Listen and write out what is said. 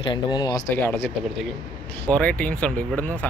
2-3 മാസത്തേക്ക് അടച്ചിട്ടപ്പോഴത്തേക്കും. കുറേ ടീംസ് ഉണ്ട് ഇവിടുന്ന്.